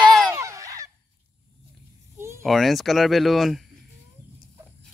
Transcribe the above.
Orange color balloon.